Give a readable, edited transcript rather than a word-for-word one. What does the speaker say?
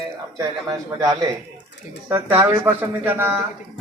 आमच्या NMIS मध्ये आले, तर त्यावेळीपासून मी त्यांना.